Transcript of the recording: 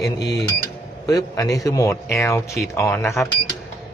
N E ปึ๊บ อันนี้คือโหมด L ขีด on นะครับ